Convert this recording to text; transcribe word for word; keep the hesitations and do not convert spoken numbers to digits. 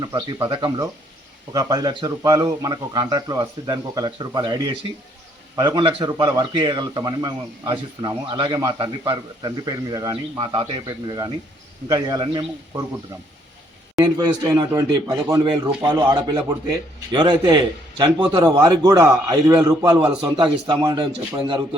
ప్రతి పథకంలో ఒక పది లక్షల రూపాయలు మనకు కాంట్రాక్ట్లో వస్తే దానికి ఒక లక్ష రూపాయలు యాడ్ చేసి పదకొండు లక్షల రూపాయల వర్క్ చేయగలుగుతామని మేము ఆశిస్తున్నాము. అలాగే మా తండ్రి పారు- తండ్రి పేరు మీద కానీ, మా తాతయ్య పేరు మీద కానీ ఇంకా చేయాలని మేము కోరుకుంటున్నాము. మేనిఫెస్టో అయినటువంటి పదకొండు వేల రూపాయలు ఆడపిల్ల పుడితే ఎవరైతే చనిపోతారో వారికి కూడా ఐదు వేల రూపాయలు వాళ్ళ సొంతగా ఇస్తామని చెప్పడం జరుగుతుంది.